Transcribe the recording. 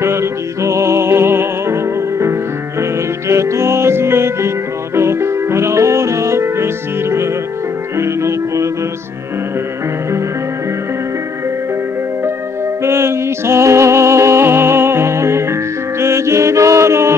Perdido, el que tú has meditado para ahora decirme que no puede ser. Pensar que llegará.